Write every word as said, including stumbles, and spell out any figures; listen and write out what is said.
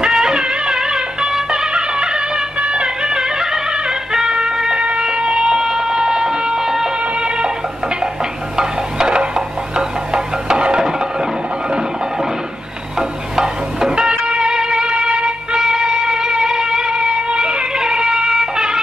(no speech)